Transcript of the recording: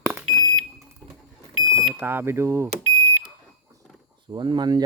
เดี๋ยวตาไปดู สวนมัน